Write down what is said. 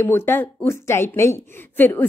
होता है उस टाइप में ही। फिर।